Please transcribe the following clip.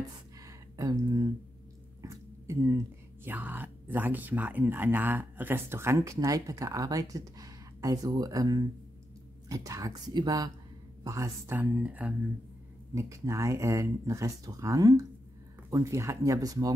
In, ja, sage ich mal, in einer Restaurantkneipe gearbeitet. Also tagsüber war es dann eine Kneipe, ein Restaurant und wir hatten ja bis morgen.